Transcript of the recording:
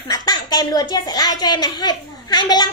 Mã tặng kèm lượt chia sẻ like cho em này, 25.